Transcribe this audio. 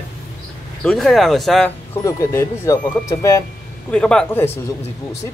Đối với khách hàng ở xa không điều kiện đến với di động cao cấp.vn, quý vị các bạn có thể sử dụng dịch vụ ship.